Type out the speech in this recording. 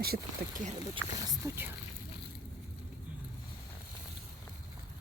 Ще тут такі грибочки ростуть.